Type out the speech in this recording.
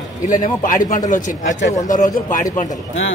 ఇలానేమో పాడి పంటలు వచ్చింది. ఫస్ట్ 100 రోజులు పాడి పంటలు.